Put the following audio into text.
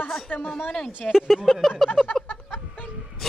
Să mă mănânce.